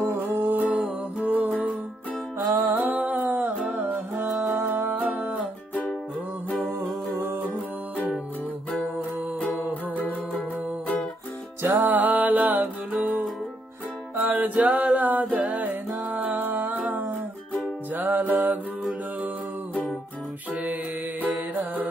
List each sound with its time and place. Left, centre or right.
0.2 s music: right
2.5 s music: right
4.3 s music: centre
4.9 s music: right
6.8 s music: right
9.5 s music: left
11.6 s music: right
14.1 s music: right
21.3 s music: right